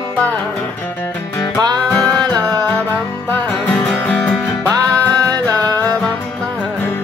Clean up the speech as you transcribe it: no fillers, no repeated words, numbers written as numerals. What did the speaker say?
Bamba, baila bamba, baila bamba.